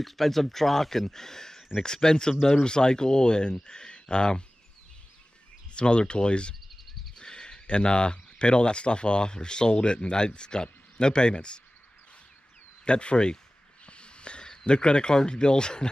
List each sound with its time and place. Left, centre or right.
0.0 s speech: centre; by 4.5 s left
5.8 s speech: left
12.8 s speech: left
13.8 s snort: left
14.7 s speech: left